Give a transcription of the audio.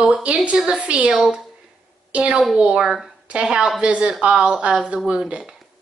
Into the field in a war to help visit all of the wounded.